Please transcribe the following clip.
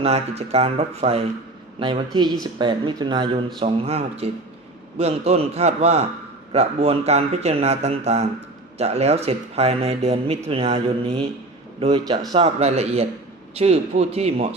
นากิจการรถไฟ ในวันที่ 28 มิถุนายน 2567 เบื้องต้นคาดว่ากระบวนการพิจารณาต่างๆ จะแล้วเสร็จภายในเดือนมิถุนายนนี้ โดยจะทราบรายละเอียดชื่อผู้ที่เหมาะ